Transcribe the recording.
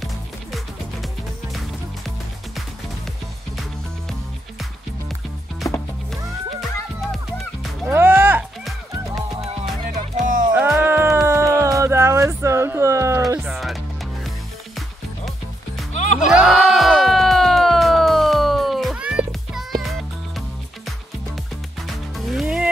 Oh, that was so close. No! Yeah.